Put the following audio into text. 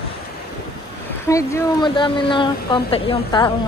Medyo madami na konti yung tao.